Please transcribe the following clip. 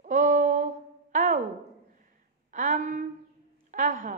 ओ औ, अम अः।